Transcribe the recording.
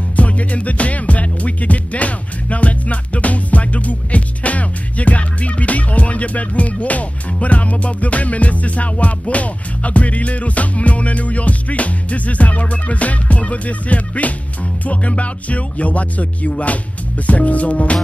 Told you in the jam that we could get down. Now let's knock the boots like the group H-Town. You got BBD all on your bedroom wall, but I'm above the rim and this is how I ball. A gritty little something on the New York street. This is how I represent over this here beat. Talking about you. Yo, I took you out, but sex was on my mind.